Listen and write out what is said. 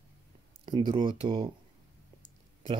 دروت و۔